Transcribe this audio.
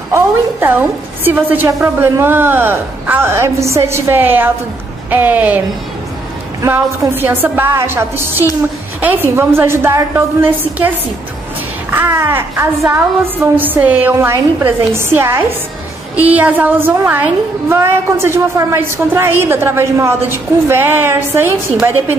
Ou então, se você tiver problema, se você tiver uma autoconfiança baixa, autoestima, enfim, vamos ajudar todo nesse quesito. As aulas vão ser online, presenciais, e as aulas online vai acontecer de uma forma mais descontraída, através de uma roda de conversa, enfim, vai depender.